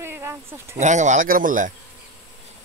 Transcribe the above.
நாங்கள் வளர்க்குறோமில்ல.